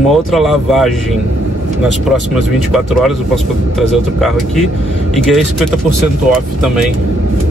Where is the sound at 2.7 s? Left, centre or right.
Centre.